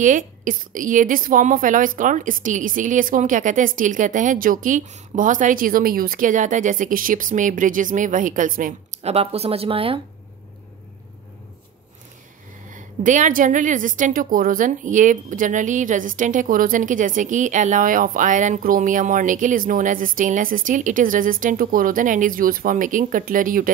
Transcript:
ये this form of alloy is called steel, इसीलिए इसको हम क्या कहते हैं, स्टील कहते हैं, जो कि बहुत सारी चीज़ों में यूज़ किया जाता है, जैसे कि शिप्स में, ब्रिजेस में, व्हीकल्स में। अब आपको समझ में आया। They are generally resistant to corrosion, ये जनरली रेजिस्टेंट है कोरोजन के, जैसे कि alloy of iron, chromium और nickel is known as stainless steel. It is resistant to corrosion and is use for making cutlery.